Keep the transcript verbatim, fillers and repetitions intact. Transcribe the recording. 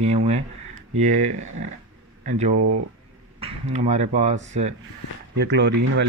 दिए हुए हैं। ये जो हमारे पास ये क्लोरीन वाले।